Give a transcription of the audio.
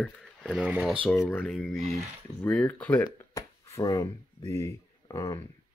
And I'm also running the rear clip from the